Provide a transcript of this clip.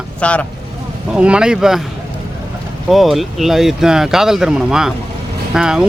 சாரா. உங்கள் மனைவி இப்போ? ஓ, இல்லை, காதல் திருமணமா?